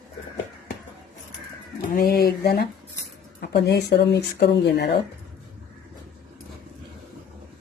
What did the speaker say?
आणि हे एकदा ना आपण हे सर्व मिक्स करून घेणार आहोत.